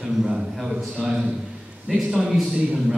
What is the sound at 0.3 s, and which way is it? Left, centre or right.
Speech, centre.